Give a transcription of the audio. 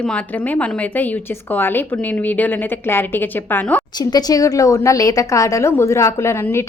మాత్రమే మనమైతే యూజ్ చేసుకోవాలి. ఇప్పుడు నేను వీడియోలోనైతే క్లారిటీగా చెప్పాను. చింత చిగురులో ఉన్న లేత కాడలు ముదురాకులన్నిటి.